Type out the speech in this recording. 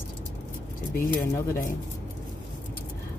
To be here another day.